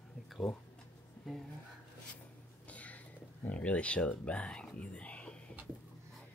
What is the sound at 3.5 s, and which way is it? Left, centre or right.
Speech, centre.